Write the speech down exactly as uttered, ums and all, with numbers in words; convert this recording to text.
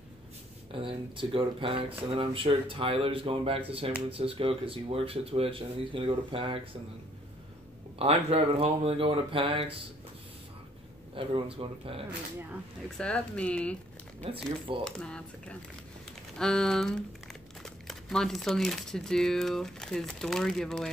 And then to go to PAX. And then I'm sure Tyler's going back to San Francisco because he works at Twitch, and he's going to go to PAX. And then I'm driving home and then going to PAX. Fuck. Everyone's going to PAX. Yeah, except me. That's your fault. Nah, it's okay. Um, Monty still needs to do his door giveaway.